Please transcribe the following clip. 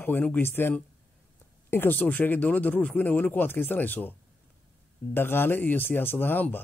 Weyn u geysteen, inkastoo uu sheegay dowladda Ruushku inay weli ku adkaysanayso dhaqaale iyo siyaasad ahaanba.